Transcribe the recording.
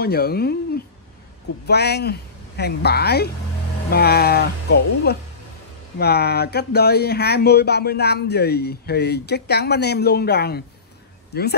Những cục vang hàng bãi mà cũ mà cách đây 20-30 năm gì thì chắc chắn với anh em luôn rằng những xe.